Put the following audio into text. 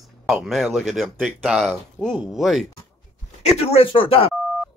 Oh man, look at them thick thighs. Ooh, wait. Into the red shirt, die.